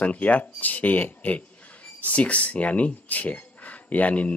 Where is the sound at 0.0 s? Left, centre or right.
Left.